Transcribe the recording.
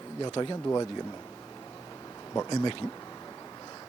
Yatarken dua ediyorum ben. Bak emekliyim.